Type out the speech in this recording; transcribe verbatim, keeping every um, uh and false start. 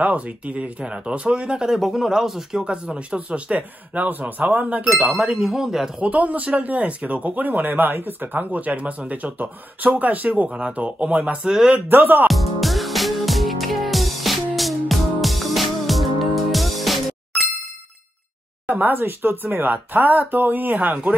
ラオス行っていただきたいなと。そういう中で僕のラオス布教活動の一つとして、ラオスのサワンナケート、あまり日本ではほとんど知られてないんですけど、ここにもね、まあいくつか観光地ありますので、ちょっと紹介していこうかなと思います。どうぞ。まず一つ目は、タートインハン。これ